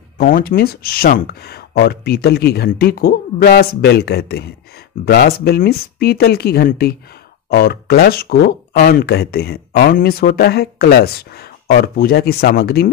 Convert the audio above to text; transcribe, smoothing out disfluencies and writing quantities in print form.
Conch means शंख, और पीतल की घंटी को ब्रास बेल कहते हैं। Brass bell means पीतल की घंटी। और कलश को अर्न कहते हैं। अर्न मीन्स होता है कलश। और पूजा की सामग्री में।